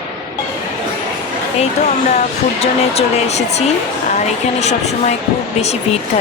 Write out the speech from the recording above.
এই তো আমরা ফুড জোনে চলে এসেছি। আর এখানে সবসময় খুব বেশি ভিড় থাকে।